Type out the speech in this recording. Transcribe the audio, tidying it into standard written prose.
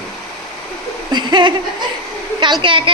কালকে একা।